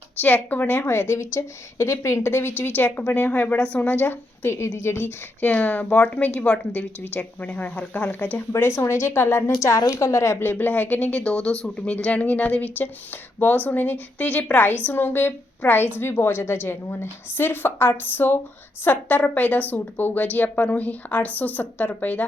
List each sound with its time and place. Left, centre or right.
0.2 s a woman's voice: left
2.3 s a woman's voice: left
9.5 s a woman's voice: left